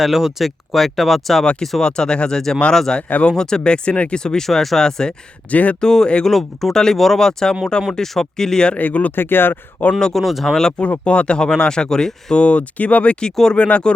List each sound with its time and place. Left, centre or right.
0.0 s speech: centre
1.8 s speech: centre
4.4 s speech: centre
5.5 s speech: left
5.8 s speech: centre
6.2 s speech: centre
8.7 s speech: left
9.1 s speech: left
10.0 s speech: centre
10.7 s speech: left
13.6 s speech: left